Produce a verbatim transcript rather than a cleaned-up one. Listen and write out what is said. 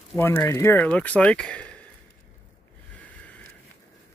One right here, it looks like.